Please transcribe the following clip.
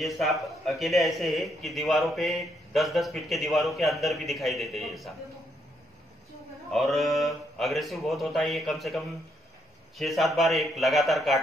ये सांप अकेले ऐसे है कि दीवारों पे 10-10 फीट के दीवारों के अंदर भी दिखाई देते हैं ये सांप, और अग्रेसिव बहुत होता है। ये कम से कम 6-7 बार एक लगातार काट।